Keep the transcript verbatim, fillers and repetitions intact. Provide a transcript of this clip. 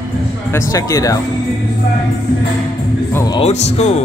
Let's check it out. Oh, old school.